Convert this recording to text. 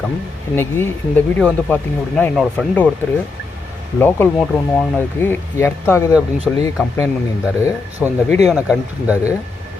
இன்றைக்கி இந்த வீடியோ வந்து பார்த்திங்க அப்படின்னா, என்னோடய ஃப்ரெண்டு ஒருத்தர் லோக்கல் மோட்ரு ஒன்று வாங்கினதுக்கு எர்த் ஆகுது அப்படின்னு சொல்லி கம்ப்ளைண்ட் பண்ணியிருந்தார். ஸோ இந்த வீடியோ எனக்கு அனுப்பிச்சிருந்தார்.